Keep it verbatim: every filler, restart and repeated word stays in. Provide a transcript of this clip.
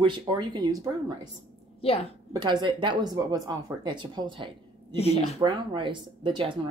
Which, or you can use brown rice. Yeah. Because it, that was what was offered at Chipotle. You can Yeah. use brown rice, the jasmine